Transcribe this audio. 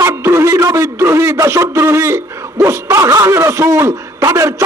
দ্রোহী, নবীদ্রোহী, দেশদ্রোহী, গুস্তাখান রসুল, তাদের।